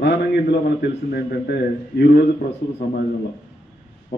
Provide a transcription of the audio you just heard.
ప్రధానంగా ఇందులో మనకు తెలిసింది ఏంటంటే, ఈరోజు ప్రస్తుత సమాజంలో.